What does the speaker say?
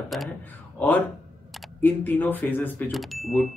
है। और इन तीनों फेजेस पे जो वो